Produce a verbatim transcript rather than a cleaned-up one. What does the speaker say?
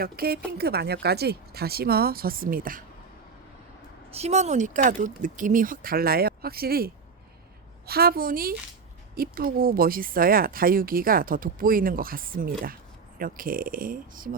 이렇게 핑크 마녀까지 다 심어줬습니다. 심어 놓으니까 또 느낌이 확 달라요. 확실히 화분이 이쁘고 멋있어야 다육이가 더 돋보이는 것 같습니다. 이렇게 심어.